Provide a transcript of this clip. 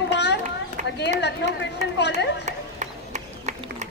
Kumar, again Lucknow Christian College.